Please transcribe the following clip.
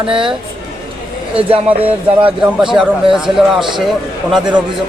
মানে এই যে আমাদের যারা গ্রামবাসী আরও মেয়ে ছেলেরা আসছে, ওনাদের অভিযোগ।